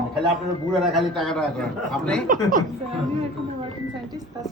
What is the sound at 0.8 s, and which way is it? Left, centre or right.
A man's voice, centre.